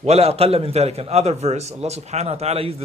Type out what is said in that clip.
ولا أقل من ذلك. In other verse, Allah subhanahu wa ta'ala used the